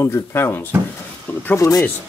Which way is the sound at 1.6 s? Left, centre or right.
Left.